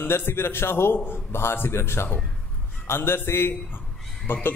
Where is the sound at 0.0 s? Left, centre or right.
Left.